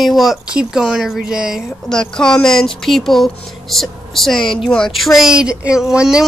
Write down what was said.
What keep going every day. The comments, people saying you want to trade, and when they